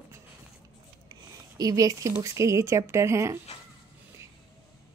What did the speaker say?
EVS की books के ये चैप्टर हैं।